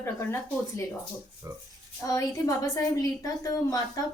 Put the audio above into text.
प्रकरणात पोहोचलेलो आहोत. हो. इथे बाबासाहेब लिहितात, माता.